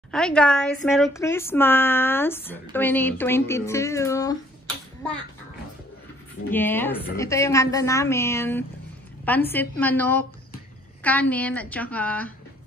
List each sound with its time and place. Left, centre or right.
0.1 s a woman's voice: centre
6.5 s a woman's voice: centre